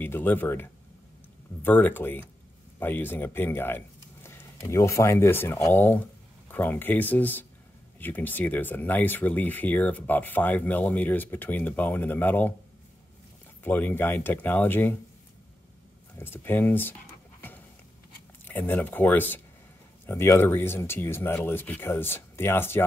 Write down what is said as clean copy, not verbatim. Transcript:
Be delivered vertically by using a pin guide. And you'll find this in all chrome cases. As you can see, there's a nice relief here of about 5 millimeters between the bone and the metal. Floating guide technology. There's the pins. And then, of course, the other reason to use metal is because the osteotomy